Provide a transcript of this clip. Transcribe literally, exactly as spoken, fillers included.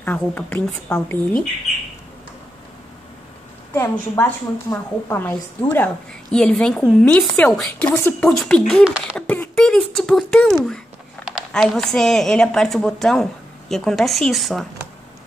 A roupa principal dele. Temos o Batman com uma roupa mais dura. E ele vem com um míssil que você pode pegar, apertar este botão. Aí você, ele aperta o botão e acontece isso, ó.